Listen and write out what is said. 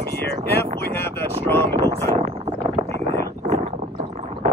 Year if we have that strong of a weather. He nailed it.